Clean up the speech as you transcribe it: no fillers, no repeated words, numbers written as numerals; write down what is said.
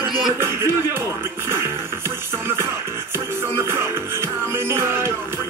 残り10秒。 Freaks on the floor, freaks on the floor. How many of y'all?